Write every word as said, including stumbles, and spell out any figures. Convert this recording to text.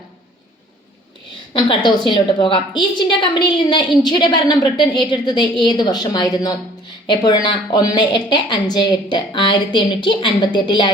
നമുക്ക് അടുത്ത ക്വസ്റ്റ്യനിലോട്ട് പോകാം. ഈസ്റ്റ് ഇന്ത്യ കമ്പനിയിൽ നിന്ന് ഇന്ത്യയുടെ ഭരണം ബ്രിട്ടൻ ഏറ്റെടുത്തത് ഏത് വർഷമായിരുന്നു? എപ്പോഴാണ്? ഒന്ന് എട്ട് അഞ്ച് എട്ട്, ആയിരത്തി എണ്ണൂറ്റി അൻപത്തി എട്ടിലായിരുന്നു.